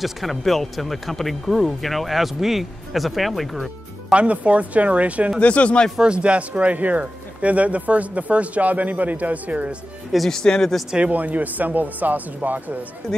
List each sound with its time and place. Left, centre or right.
0.0 s speech: centre
4.1 s speech: right
5.4 s speech: left
5.9 s speech: right
10.3 s speech: centre
11.1 s speech: right